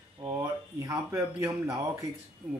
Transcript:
और यहाँ पे अभी हम लावा केक।